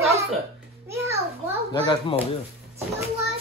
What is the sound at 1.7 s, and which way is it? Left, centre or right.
Speech, centre.